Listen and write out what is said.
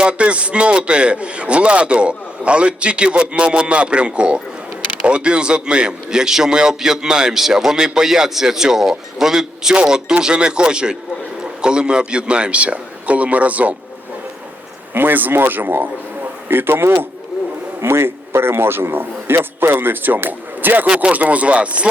Затиснути владу, але тільки в одному напрямку. Один з одним. Якщо ми об'єднаємося, вони бояться цього, вони цього дуже не хочуть. Коли ми об'єднаємося, коли ми разом, ми зможемо. І тому ми переможемо. Я впевнений в цьому. Дякую кожному з вас.